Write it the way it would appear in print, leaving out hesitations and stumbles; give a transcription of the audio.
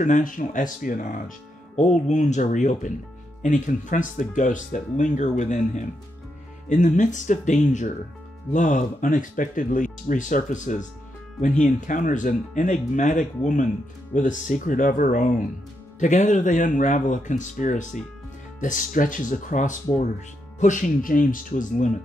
International espionage, old wounds are reopened, and he confronts the ghosts that linger within him. In the midst of danger, love unexpectedly resurfaces when he encounters an enigmatic woman with a secret of her own. Together they unravel a conspiracy that stretches across borders, pushing James to his limits.